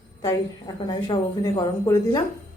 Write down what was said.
তাই এখন আমি সব ওভেনে গরম করে দিলাম।